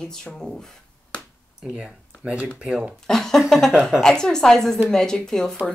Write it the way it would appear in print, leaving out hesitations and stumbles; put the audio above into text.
Needs to move. Yeah, magic pill. Exercise is the magic pill for